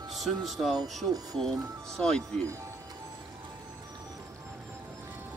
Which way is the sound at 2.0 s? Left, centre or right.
Centre.